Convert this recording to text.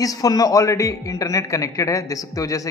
इस फोन में already internet connected है, देख सकते हो जैसे।